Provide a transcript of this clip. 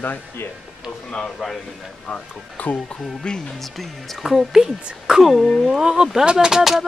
Night? Yeah, it'll come out right at midnight. Alright, cool. Cool, cool beans, beans, cool. Cool beans. Cool. Ba ba ba ba.